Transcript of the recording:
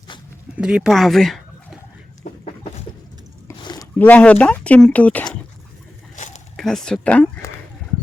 Дві пави. Благодать їм тут. Красота.